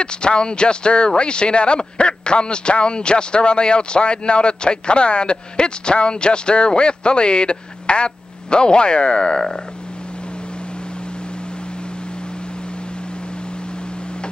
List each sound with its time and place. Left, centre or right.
0.0 s speech: left